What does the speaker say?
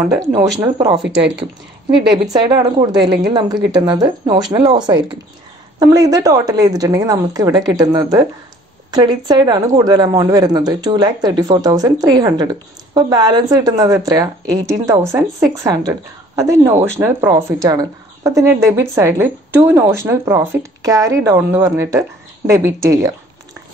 Notional profit ആയിരിക്കും. ഇനി debit സൈഡാണ് കൂടുതലെങ്കിൽ നമുക്ക് കിട്ടുന്നത് നോഷണൽ ലോസ് ആയിരിക്കും. നമ്മൾ ഇത് ടോട്ടൽ ചെയ്തിട്ടുണ്ടെങ്കിൽ നമുക്കിവിടെ കിട്ടുന്നത് ക്രെഡിറ്റ് സൈഡാണ് കൂടുതൽ എമൗണ്ട് വരുന്നത്, 2,34,300. അപ്പോൾ ബാലൻസ് കിട്ടുന്നത് എത്രയാണ്? 18,600. അത് നോഷണൽ പ്രോഫിറ്റ് ആണ്. അപ്പോൾ പിന്നെ ഡെബിറ്റ് സൈഡിൽ to notional profit carry down എന്ന് പറഞ്ഞിട്ട് ഡെബിറ്റ് ചെയ്യുക.